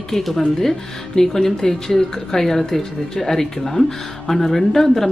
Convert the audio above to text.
கேக்கை வந்து நீ கொஞ்சம் தேய்ச்சி கையால் தேய்ச்சி தேய்ச்சி அரிக்கலாம். ஆனால் ரெண்டாம் தரம்.